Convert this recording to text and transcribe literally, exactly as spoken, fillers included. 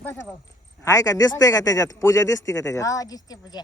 बसा भाऊ. आहे का, दिसतंय का त्याच्यात पूजा? दिसते का त्याच्यात? हो, दिसते पूजा.